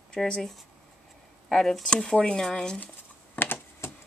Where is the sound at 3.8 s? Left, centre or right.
Left.